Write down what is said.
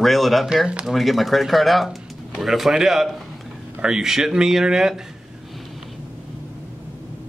Rail it up here. I'm gonna get my credit card out. We're gonna find out. Are you shitting me, internet?